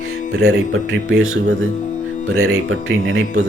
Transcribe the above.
பிறரை பற்றி பேசுவது, பிறரை பற்றி நினைப்பது.